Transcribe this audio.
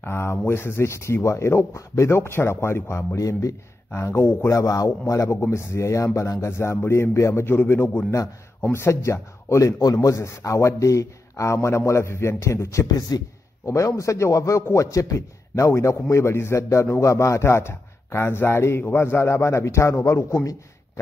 Muweeseza ekitiibwa. Era baitha okukyala kwali kwa mulembe, nga wokulabaawo mwalaba gomesi ze yayambala nga za mulembe, amajolobeno gonna. Omusajja all in all Moses awadde mwana muwala Vivian Tendo chepeze. Omanyi omusajja wavayo kuwa chepe, naawe olina kumwebaliza ddala nogamba, "Taata, kanzaale oba nzaala abaana 500 oba 1000."